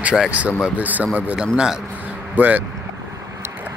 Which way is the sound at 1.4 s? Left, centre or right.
Centre.